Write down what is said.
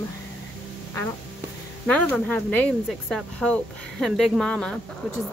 None of them have names except Hope and Big Mama, which is